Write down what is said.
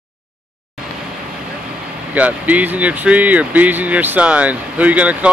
You got bees in your tree or bees in your sign. Who are you gonna call?